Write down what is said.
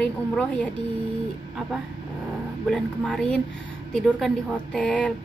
Umroh ya di apa bulan kemarin, tidur kan di hotel.